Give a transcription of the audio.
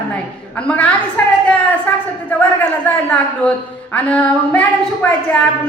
नाही. आणि मग आम्ही सगळ्या त्या साक्षरतेच्या वर्गाला जायला लागलो आणि मग मॅडम शिकवायच्या.